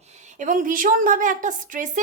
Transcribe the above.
এবং ভীষণভাবে একটা স্ট্রেসের।